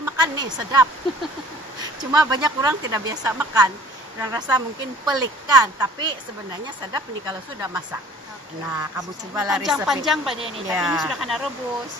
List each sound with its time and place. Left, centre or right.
0.0 s a woman's voice: centre
10.3 s speech: centre
10.8 s speech: centre